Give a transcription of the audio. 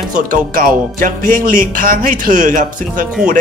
สดเก่าๆ จากเพลงหลีกทางให้เธอครับ ซึ่งทั้งคู่ได้